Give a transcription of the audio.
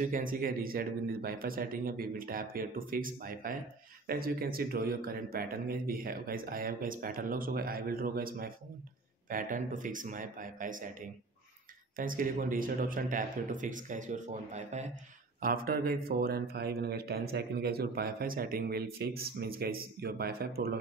You can see guys reset with this Wi-Fi setting. We will tap here to fix Wi-Fi. As you can see, draw your current pattern guys. We have guys, I have guys pattern lock, so I will draw guys my phone pattern to fix my Wi-Fi setting. Friends, click on reset option, tap here to fix guys your phone Wi-Fi. After guys 4 and 5 and guys 10 seconds guys, your Wi-Fi setting will fix, means guys your Wi-Fi problem.